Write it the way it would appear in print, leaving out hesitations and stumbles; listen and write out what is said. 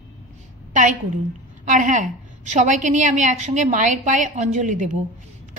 তাই করুন। আর হ্যাঁ, সবাইকে নিয়ে আমি একসঙ্গে মায়ের পায়ে অঞ্জলি দেব।